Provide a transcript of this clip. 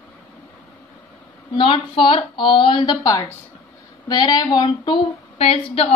Not for all the parts. Where I want to paste the